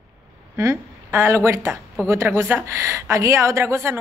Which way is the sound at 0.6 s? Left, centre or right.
Right.